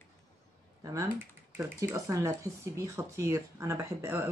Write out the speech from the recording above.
تمام. الترطيب أصلا اللي هتحسي بيه خطير، أنا بحب قوي.